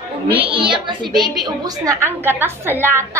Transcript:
Umiiyak na si baby, ubos na ang gatas sa lata.